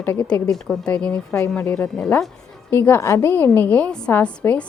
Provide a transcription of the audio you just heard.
ತೆಗೆದಿಟ್ಕೊತಾ ಇದ್ದೀನಿ ಫ್ರೈ ಮಾಡಿರೋದನ್ನೆಲ್ಲ. ಈಗ ಅದೇ ಎಣ್ಣೆಗೆ ಸಾಸಿವೆ.